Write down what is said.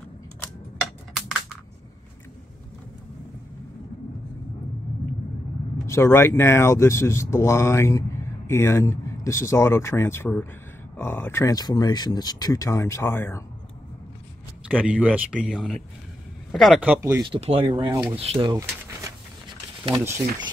So right now, this is the line in, this is auto transfer transformation that's 2 times higher. It's got a USB on it. I got a couple of these to play around with, so want to see if